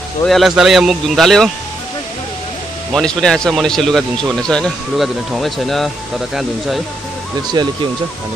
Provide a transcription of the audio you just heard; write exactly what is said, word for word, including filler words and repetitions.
सो LS दाले यहाँ मुख धुन थाल्यो। मनिष पनि आएछ, मनिष चाहिँ लुगा धुन्छु भनेछ होइन, लुगा धुने ठाउँमै छैन तर कहाँ धुन्छ है। Let's see अहिले के हुन्छ। अनि।